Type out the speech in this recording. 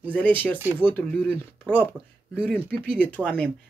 Vous allez chercher votre urine propre, l'urine pipi de toi-même.